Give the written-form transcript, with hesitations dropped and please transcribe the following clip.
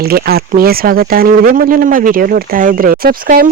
ಆತ್ಮೀಯ ಸ್ವಾಗತ. ನೀವು ಇದೇ ಮೊದಲು ನಮ್ಮ ವಿಡಿಯೋ ನೋಡ್ತಾ ಇದ್ರೆ ಸಬ್ಸ್ಕ್ರೈಬ್.